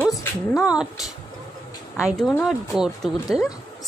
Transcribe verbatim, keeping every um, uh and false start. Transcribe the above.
Not. I do not go to the